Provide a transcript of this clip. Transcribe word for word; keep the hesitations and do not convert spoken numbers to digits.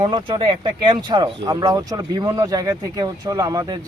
সুবর্ণচরে একটা ক্যাম্প ছাড়াও আমরা হচ্ছে হলো বিভিন্ন জায়গা থেকে হচ্ছে হলো আমাদের।